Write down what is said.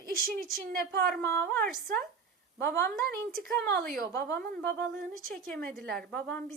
İşin içinde parmağı varsa babamdan intikam alıyor. Babamın babalığını çekemediler. Babam.